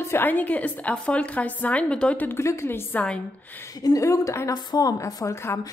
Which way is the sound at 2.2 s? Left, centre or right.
Left.